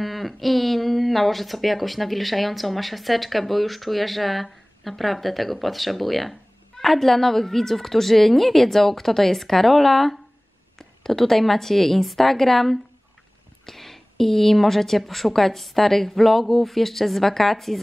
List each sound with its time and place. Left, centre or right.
0.0 s speech: centre